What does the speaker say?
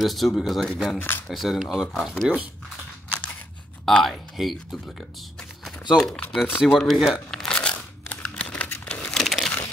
This too, because like again, I said in other past videos, I hate duplicates. So let's see what we get.